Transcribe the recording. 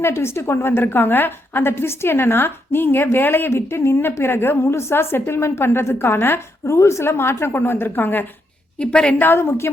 Twist கொண்டு வந்திருக்காங்க. அந்த ட்விஸ்ட் என்னன்னா, நீங்கள் வேலையை விட்டு நின்ன பிறகு முழுசாக செட்டில்மெண்ட் பண்ணுறதுக்கான ரூல்ஸில் மாற்றம் கொண்டு வந்திருக்காங்க. இப்போ ரெண்டாவது முக்கிய.